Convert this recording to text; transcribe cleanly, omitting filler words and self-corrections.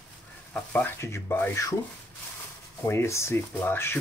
A parte de baixo com esse plástico.